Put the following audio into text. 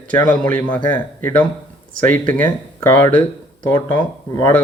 Channel மூலியமாக இடம், சைட்டுங்க, காடு, தோட்டம், வாடகை.